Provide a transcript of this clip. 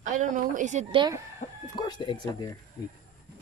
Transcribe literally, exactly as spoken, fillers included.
I don't know. Is it there? Of course the eggs are there. Wait.